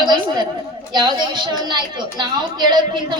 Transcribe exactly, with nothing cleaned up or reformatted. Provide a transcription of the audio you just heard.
ಭಾಗವಹಿಸ್ತಾರೆ. ಯಾವುದೇ ವಿಷಯವನ್ನ ಆಯ್ತು, ನಾವು ಕೇಳೋದ್ಕಿಂತ.